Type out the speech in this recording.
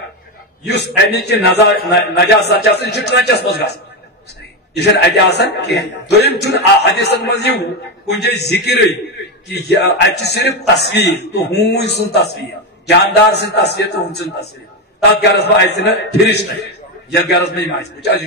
یُس اَمِچ نجاست چھِ آسان، یہِ چھِ ٹرنچس منٛز گژھان، یہِ چھُنہٕ اَتہِ آسان کینٛہہ۔ دوٚیِم چھُنہٕ حدیثن منٛز یہِ کُنہِ جایہِ ذِکرٕے کہِ اَتہِ چھِ صرف تصویٖر تہٕ ہوٗنۍ سٕنٛز تصویٖر، جاندار سٕنٛز تصویٖر تہٕ ہوٗنۍ سٕنٛز تصویٖر۔ تَتھ گرس منٛز اَژِ نہٕ فرشتہٕ، یَتھ گرس منٛز یِم آسہِ۔ وٕچھ حظ۔